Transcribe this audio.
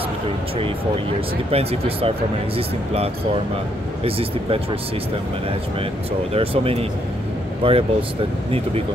Between 3-4 years. It depends if you start from an existing platform, existing battery system management. So there are so many variables that need to be